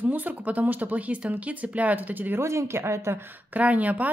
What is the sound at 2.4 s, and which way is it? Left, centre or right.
Speech, right.